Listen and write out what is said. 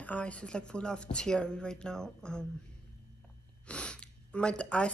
Eyes is like full of tear right now. My eyes.